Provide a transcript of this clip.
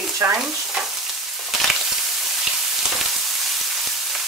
Change.